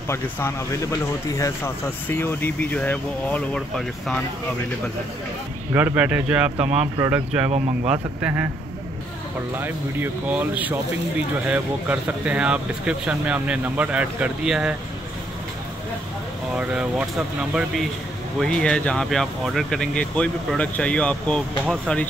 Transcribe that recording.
Pakistan available होती है। साथ साथ COD भी जो है वो all over Pakistan available है। घर बैठे जो है आप तमाम प्रोडक्ट जो है वो मंगवा सकते हैं और live video call shopping भी जो है वो कर सकते हैं आप। डिस्क्रिप्शन में हमने नंबर ऐड कर दिया है और व्हाट्सअप नंबर भी वही है जहाँ पे आप ऑर्डर करेंगे। कोई भी प्रोडक्ट चाहिए आपको, बहुत सारी।